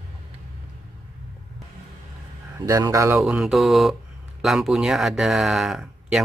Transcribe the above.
Dan kalau untuk lampunya ada yang